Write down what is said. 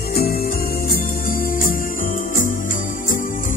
(no speech)